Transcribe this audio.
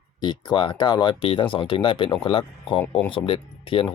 อีกกว่า 900 ปีทั้งสองจึงได้เป็นองครักษ์ขององค์สมเด็จเทียน